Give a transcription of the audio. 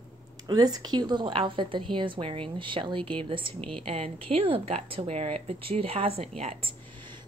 This cute little outfit that he is wearing, Shelly gave this to me, and Caleb got to wear it, but Jude hasn't yet.